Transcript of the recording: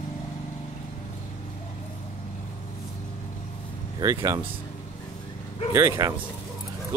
Here he comes. Here he comes.